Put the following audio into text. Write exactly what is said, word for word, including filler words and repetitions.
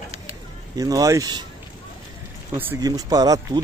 E nós conseguimos parar tudo.